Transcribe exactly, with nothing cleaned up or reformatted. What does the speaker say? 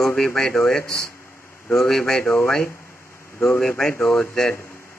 V by dou x, dou v by dou y, dou v by dou z.